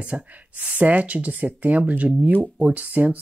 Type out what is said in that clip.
7 de setembro de 1800.